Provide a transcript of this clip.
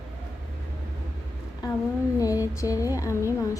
আবার নেড়ে চেড়ে আমি মাংস।